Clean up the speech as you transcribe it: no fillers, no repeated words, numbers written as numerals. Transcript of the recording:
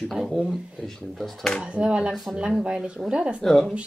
Schieb nach oben, ich nehme das Teil. Das ist aber langsam langweilig, oder? Das Ja.